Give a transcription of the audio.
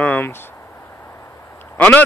Comes. Oh no.